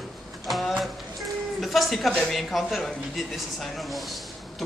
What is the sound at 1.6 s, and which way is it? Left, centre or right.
Speech, centre.